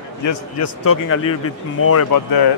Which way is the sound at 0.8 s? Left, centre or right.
Left.